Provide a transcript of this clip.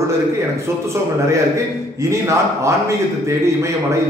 இருக்கு, எனக்கு சொத்து சுகங்கள் நிறைய இருக்கு, இனி நான் ஆன்மீகத்தை தேடி இமயமலை.